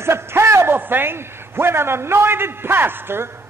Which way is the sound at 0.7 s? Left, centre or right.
Right.